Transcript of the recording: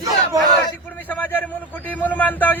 আদিবাসী কুর্মী সমাজের মূল খুঁটি মূল মানতা।